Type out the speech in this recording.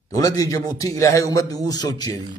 Dowladdii Jabuuti Ilaahay ummaddii uu soo jeediyey.